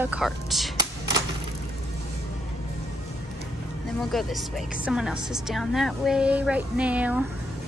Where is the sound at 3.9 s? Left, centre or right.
Centre.